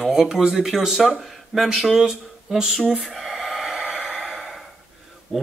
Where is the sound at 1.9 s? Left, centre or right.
Centre.